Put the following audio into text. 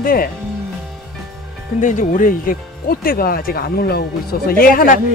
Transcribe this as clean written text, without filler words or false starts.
근데 이제 올해 이게 꽃대가 아직 안 올라오고 있어서 얘 하나.